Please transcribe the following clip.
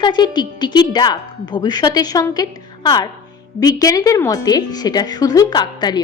কাছে টিকটিকির ডাক ভবিষ্যতের সংকেত, আর বিজ্ঞানীদের মতে সেটা শুধুই কাকতালীয়।